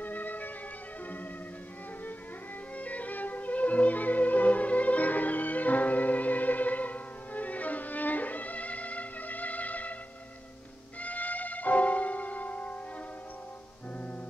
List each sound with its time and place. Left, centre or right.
0.0 s music: left
2.8 s music: left
11.0 s music: left